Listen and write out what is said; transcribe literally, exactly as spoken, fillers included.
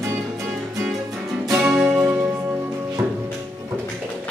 (no speech)